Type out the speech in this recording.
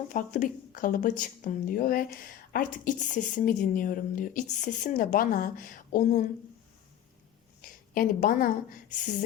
Farklı bir kalıba çıktım diyor ve artık iç sesimi dinliyorum diyor. İç sesim de bana onun, yani bana sizlerin